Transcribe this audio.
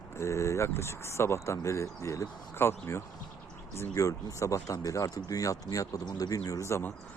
Yaklaşık sabahtan beri diyelim kalkmıyor. Bizim gördüğümüz sabahtan beri, artık dün yattı mı yatmadı mı onu da bilmiyoruz ama.